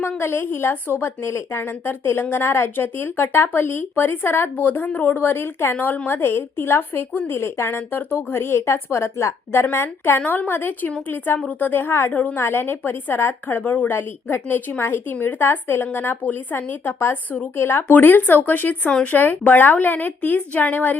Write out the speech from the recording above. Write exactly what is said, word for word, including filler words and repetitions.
मंगले हिला सोबत नेले. त्यानंतर तेलंगणा राज्यातील कटापली परिसरात बोधन रोडवरील कॅनॉलमध्ये तिला फेकून दिले. त्यानंतर तो घरी एकटाच परतला. दरम्यान कॅनॉलमध्ये चिमुकलीचा मृतदेह आढळून आल्याने परिसरात खळबळ उडाली. घटनेची माहिती मिळताच तेलंगणा पोलिसांनी तपास सुरू केला. पुढील चौकशीत संशय बळावल्याने तीस जानेवारी.